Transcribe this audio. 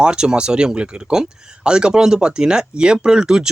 March மாதம் வரையும் உங்களுக்கு இருக்கும். அதுக்கப்புறம் வந்து பார்த்தீங்கன்னா ஏப்ரல் டு